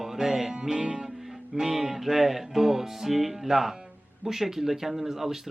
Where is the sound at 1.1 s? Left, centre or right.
Centre.